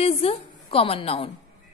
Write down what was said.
Is common noun.